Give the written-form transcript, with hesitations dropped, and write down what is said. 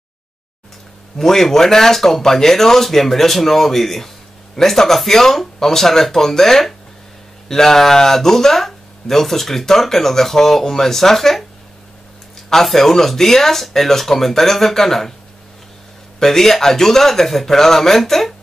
Muy buenas, compañeros, bienvenidos a un nuevo vídeo. En esta ocasión vamos a responder la duda de un suscriptor que nos dejó un mensaje hace unos días en los comentarios del canal. Pedí ayuda desesperadamente.